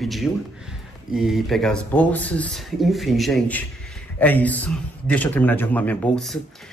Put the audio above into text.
Pediu e pegar as bolsas. Enfim, gente, é isso. Deixa eu terminar de arrumar minha bolsa.